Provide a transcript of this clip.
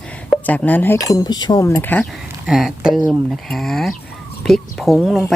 จากนั้นให้คุณผู้ชมนะคะ เติมนะคะพริกผงลงไป